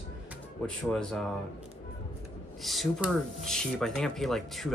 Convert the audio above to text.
which was super cheap. I think I paid like $2.